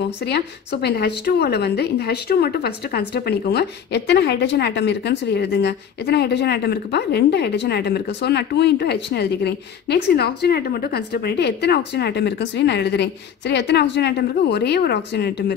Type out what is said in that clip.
சரியா? ஸோ இப்போ இந்த H2Oல வந்து இந்த H2 மட்டும் ஃபஸ்ட்டு கன்சிடர் பண்ணிக்கோங்க. எத்தனை ஹைட்ரஜன் ஆட்டம் இருக்குன்னு சொல்லி எழுதுங்க. எத்தனை ஹைட்ரஜன் ஆட்டம் இருக்குப்பா? ரெண்டு ஹைட்ரஜன் ஆட்டம் இருக்குது. ஸோ நான் 2 இன்டூ ஹெச்னு எழுதிக்கிறேன். நெக்ஸ்ட் இந்த ஆக்சிஜன் ஆட்டம் மட்டும் கன்சிடர் பண்ணிட்டு எத்தனை ஆக்சிஜன் ஆட்டம் இருக்குன்னு சொல்லி நான் எழுதுறேன். சரி, எத்தனை ஆக்சிஜன் ஆட்டம் இருக்குது? ஒரே ஒரு ஆக்சிஜன் ஆட்டம்.